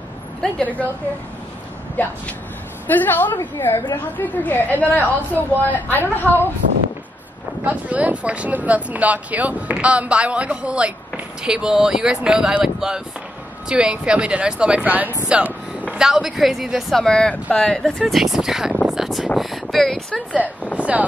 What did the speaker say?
Can I get a grill up here? Yeah. There's an outlet over here, but it has to be through here. And then I also want, I don't know how, that's really unfortunate that that's not cute. But I want like a whole like table. You guys know that I like love doing family dinners with all my friends. So that will be crazy this summer, but that's gonna take some time because that's very expensive. So.